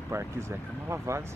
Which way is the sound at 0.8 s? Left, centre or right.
Right.